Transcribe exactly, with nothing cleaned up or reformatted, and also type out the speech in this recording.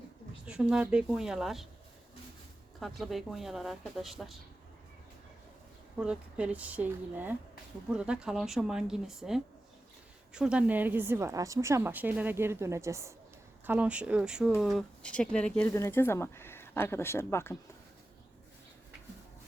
Şunlar begonyalar. Katlı begonyalar arkadaşlar. Burada küpeli çiçeği yine. Burada da kalonşo manginisi. Şurada nergizi var. Açmış ama şeylere geri döneceğiz. Kalon şu, şu çiçeklere geri döneceğiz ama arkadaşlar bakın.